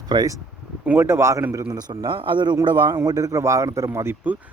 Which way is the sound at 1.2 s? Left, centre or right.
Right.